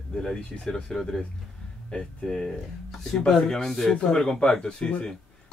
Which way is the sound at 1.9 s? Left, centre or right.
Centre.